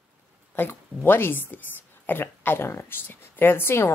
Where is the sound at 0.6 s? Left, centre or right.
Left.